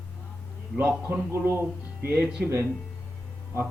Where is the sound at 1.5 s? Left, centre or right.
Right.